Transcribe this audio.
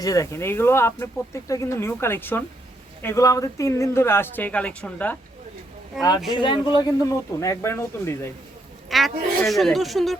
যে দেখেন, এগুলো আপনি প্রত্যেকটা কিন্তু নিউ কালেকশন। এগুলো আমাদের 3 দিন ধরে আসছে এই কালেকশনটা। আর ডিজাইনগুলো কিন্তু নতুন, একবারে নতুন ডিজাইন। এত সুন্দর সুন্দর।